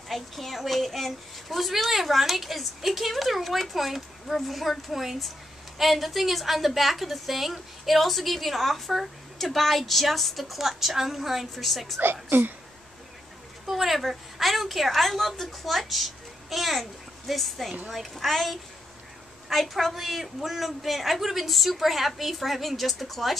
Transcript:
I can't wait. And what was really ironic is it came with a reward points. And the thing is, on the back of the thing, it also gave you an offer to buy just the clutch online for $6. But whatever. I don't care. I love the clutch and this thing. Like, I probably wouldn't have been, I would have been super happy for having just the clutch.